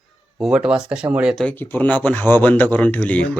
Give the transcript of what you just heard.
उबट वास कशामुळे येतोय की पूर्ण आपण हवा बंद करून ठेवली.